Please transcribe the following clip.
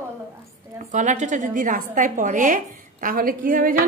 কলার চোচা যদি রাস্তায় পড়ে তাহলে কি হবে জানো?